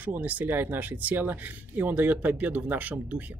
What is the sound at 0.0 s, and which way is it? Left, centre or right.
Speech, right.